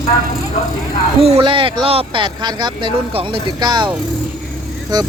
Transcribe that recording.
คู่แรกรอบ 8 คันครับ ในรุ่นของ 1.9 เทอร์โบ